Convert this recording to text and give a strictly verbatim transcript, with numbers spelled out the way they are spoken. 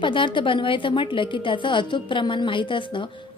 पदार्थ बनवायचं म्हटलं की त्याचं अचूक प्रमाण माहीत असणं.